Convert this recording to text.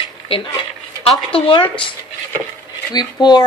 And afterwards, we pour